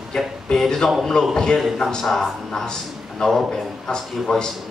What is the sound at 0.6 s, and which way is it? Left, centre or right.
Speech, centre.